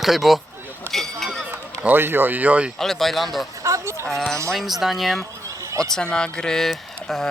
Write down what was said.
Okej, bo... Oj, oj, oj. Ale bailando. Moim zdaniem ocena gry.